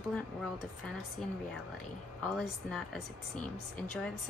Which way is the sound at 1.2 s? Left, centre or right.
Centre.